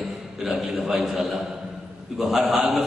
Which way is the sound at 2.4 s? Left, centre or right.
Right.